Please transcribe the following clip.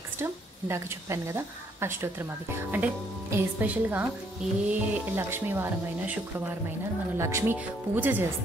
Next ఇందాక చెప్పాను కదా అష్టోత్తరం అవి, అంటే ఎస్పెషల్గా ఏ లక్ష్మీ వారమైనా శుక్రవారమైనా మనం లక్ష్మీ పూజ చేస్తాం.